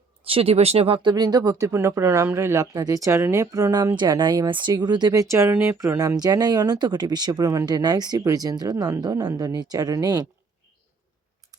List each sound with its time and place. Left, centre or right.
0.5 s speech: right
0.9 s speech: right
2.7 s speech: right
3.9 s speech: right
4.4 s speech: right
4.7 s speech: right
5.5 s speech: right
5.7 s speech: right
6.1 s speech: right